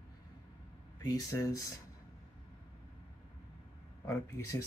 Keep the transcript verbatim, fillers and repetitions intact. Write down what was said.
Pieces. Other pieces.